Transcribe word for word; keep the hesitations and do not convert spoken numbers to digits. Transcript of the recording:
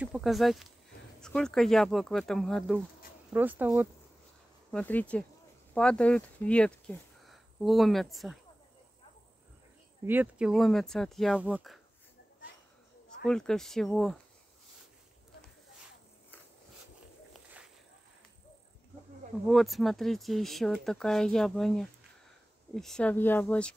Хочу показать, сколько яблок в этом году. Просто вот, смотрите, падают ветки, ломятся. Ветки ломятся от яблок. Сколько всего. Вот, смотрите, еще вот такая яблоня. И вся в яблочках.